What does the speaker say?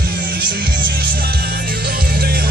So you just mind your own damn.